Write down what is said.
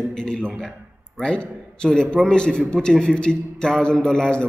Any longer, right? So they promise if you put in $50,000, they